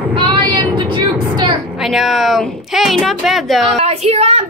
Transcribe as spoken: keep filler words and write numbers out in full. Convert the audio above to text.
I am the jukester. I know. Hey, not bad though. Guys, here I'm.